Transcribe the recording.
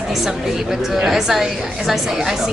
Someday, but as I say, I think.